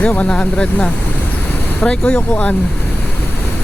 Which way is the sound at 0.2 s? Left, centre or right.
Left.